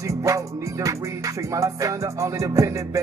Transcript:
She wrote, need to retreat. My son the only dependent.